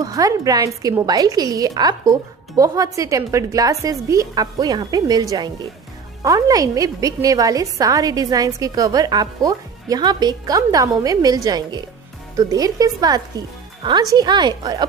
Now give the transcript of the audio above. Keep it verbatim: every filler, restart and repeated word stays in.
हर brands के mobile के लिए आपको बहुत से टेम्पर्ड ग्लासेस भी आपको यहाँ पे मिल जाएंगे। ऑनलाइन में बिकने वाले सारे डिजाइन्स के कवर आपको यहाँ पे कम दामों में मिल जाएंगे। तो देर किस बात की, आज ही आए और।